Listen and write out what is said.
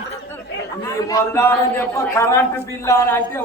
నీ మొల్దారం చెప్ప current bill అని అంటే.